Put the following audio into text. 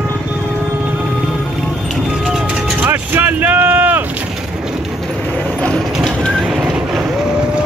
ماشاءالله.